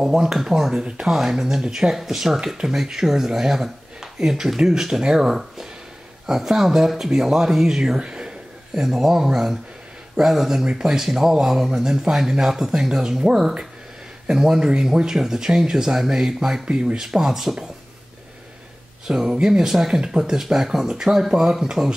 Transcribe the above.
One component at a time and then to check the circuit to make sure that I haven't introduced an error. I found that to be a lot easier in the long run rather than replacing all of them and then finding out the thing doesn't work and wondering which of the changes I made might be responsible. So give me a second to put this back on the tripod and close.